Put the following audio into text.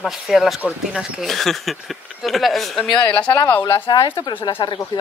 Más feas las cortinas que... Entonces mi madre las ha lavado, las ha esto, pero se las ha recogido.